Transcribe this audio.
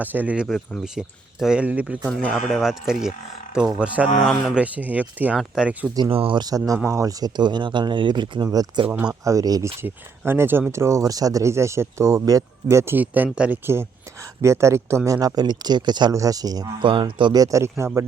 છે લીલી પરિક્રમ વિશે. તો એ લીલી પરિક્રમની આપણે વાત કરીએ તો વરસાદનો આમનામ રહેશે. 1થી 8 તારીખ સુધીનો વરસાદનો માહોલ છે, તો એના કારણે લીલી પરિક્રમ રદ કરવામાં આવી રહેલી છે. અને જો મિત્રો વરસાદ રહી જાય છે તો 2થી 3 તારીખે, 2 તારીખ તો મેન આપેલી જ છે કે ચાલુ થશે, પણ તો 2 તારીખના બદલે.